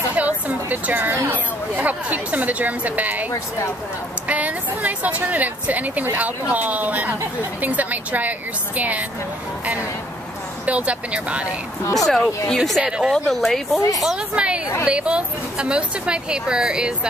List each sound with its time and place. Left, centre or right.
0.1 s chatter: right
1.3 s speech: right
4.3 s a woman's voice: right
10.6 s speech: centre
11.8 s speech: left
12.5 s speech: centre
12.8 s a woman's voice: centre
13.1 s speech: centre
13.7 s speech: left
14.0 s a woman's voice: centre